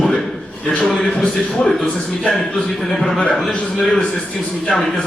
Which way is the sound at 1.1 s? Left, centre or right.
Centre.